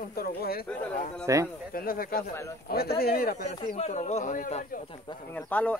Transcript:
Un torogoz es. ¿Sí? Que no se alcanza. Este sí, mira, pero sí es un torogoz. En el palo.